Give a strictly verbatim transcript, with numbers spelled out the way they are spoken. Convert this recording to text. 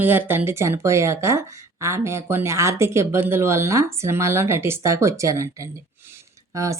గారి తండ్రి చనిపోయాక ఆమె కొన్ని ఆర్థిక ఇబ్బందుల వలన సినిమాల్లో నటిస్తాకు వచ్చారంటండి.